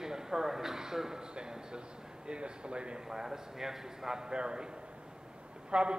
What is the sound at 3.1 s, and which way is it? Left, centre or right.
A man's voice, centre.